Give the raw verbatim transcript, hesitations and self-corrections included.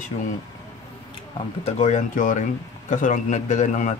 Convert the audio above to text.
Yung um, Pythagorean theorem. Kaso lang dinagdagan lang natin.